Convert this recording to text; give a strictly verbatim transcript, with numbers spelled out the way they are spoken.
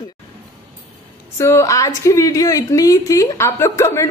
सो, आज की वीडियो इतनी ही थी। आप लोग कमेंट।